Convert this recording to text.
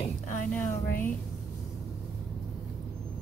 I know, right?